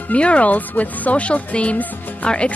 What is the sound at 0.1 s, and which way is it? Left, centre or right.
Speech, left.